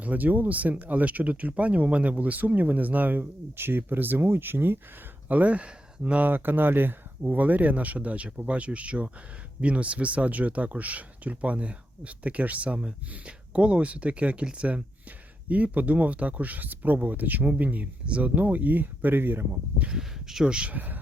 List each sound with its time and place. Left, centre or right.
0.0 s speech: right
5.3 s speech: right
6.2 s speech: right
20.0 s speech: centre; by 21.0 s right